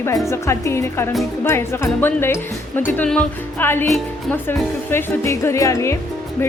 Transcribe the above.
बाहेरचं खाती नाही, कारण मी बाहेरचं खाणं बंद आहे. मग तिथून मग आली, मस्त फ्रेश होती, घरी आली.